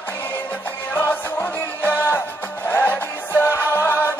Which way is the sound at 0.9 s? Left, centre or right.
Left.